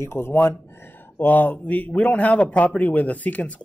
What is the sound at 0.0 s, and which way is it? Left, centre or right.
Speech, left.